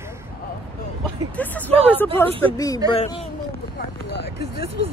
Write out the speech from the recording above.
This is where we're supposed to be, but They move the parking lot because this was.